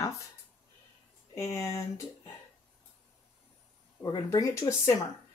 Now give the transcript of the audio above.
And we're going to bring it to a simmer.